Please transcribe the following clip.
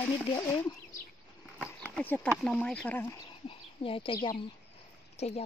นิดเดียวเอง ก็จะตัดหน่อไม้ฝรั่ง ยายจะยำ